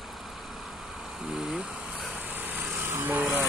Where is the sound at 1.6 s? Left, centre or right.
Right.